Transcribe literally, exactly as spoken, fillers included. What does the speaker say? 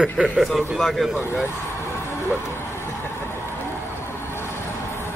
So good luck, have fun, guys. Good luck.